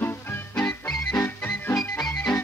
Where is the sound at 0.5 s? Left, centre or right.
Centre.